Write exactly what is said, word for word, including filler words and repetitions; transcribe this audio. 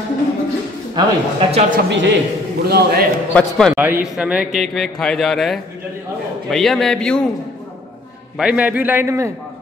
हाँ भाई पचास छब्बीस है, गुड़गांव है पचपन। भाई इस समय केक वेक खाया जा रहा है। भैया मैं भी हूँ भाई, मैं भी हूँ लाइन में।